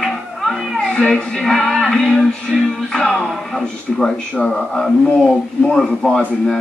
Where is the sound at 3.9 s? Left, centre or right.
Centre.